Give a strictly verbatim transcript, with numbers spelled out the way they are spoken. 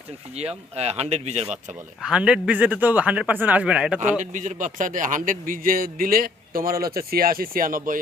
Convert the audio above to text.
Friesian hundred বীজের বাচ্চা বলে। হান্ড্রেড বীজের তো হান্ড্রেড পার্সেন্ট আসবে না, এটা তো হান্ড্রেড বীজের বাচ্চা, হান্ড্রেড বীজে দিলে তোমার হলো হচ্ছে ছিয়াশি ছিয়ানব্বই।